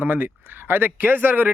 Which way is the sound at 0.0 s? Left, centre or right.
Right.